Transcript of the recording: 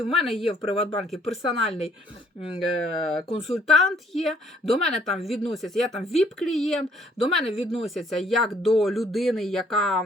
В мене є в Приватбанку персональний консультант є, до мене там відносяться, я там ВІП-клієнт, до мене відносяться як до людини, яка.